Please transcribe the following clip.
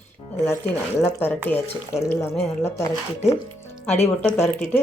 எல்லாத்தையும் நல்லா பரட்டியாச்சு. எல்லாமே நல்லா பரட்டிட்டு அடி ஒட்ட பரட்டிட்டு.